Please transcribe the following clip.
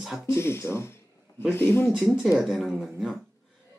삽질이죠. 그럴 때 이분이 진짜여야 되는 건요.